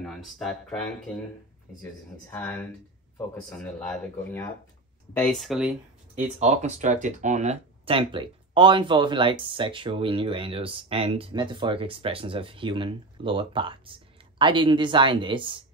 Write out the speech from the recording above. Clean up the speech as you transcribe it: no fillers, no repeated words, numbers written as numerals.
And start cranking, he's using his hand, focus on the ladder going up. Basically, it's all constructed on a template, all involving like sexual innuendos and metaphoric expressions of human lower parts. I didn't design this.